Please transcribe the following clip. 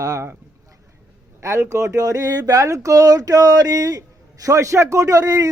এলকোটরি বেলকোটরি শস্য কুটরি।